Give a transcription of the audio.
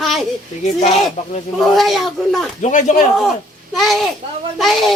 Sige pa, baklasin mo. Uy, ako na. Doon kayo, doon kayo, doon kayo. Nay! Nay!